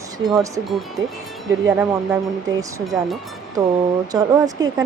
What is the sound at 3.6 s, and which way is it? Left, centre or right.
Speech, centre.